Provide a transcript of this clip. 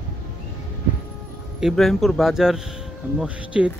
ইব্রাহিমপুর বাজার মসজিদ।